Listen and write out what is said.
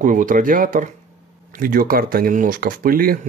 Такой вот радиатор. Видеокарта немножко в пыли.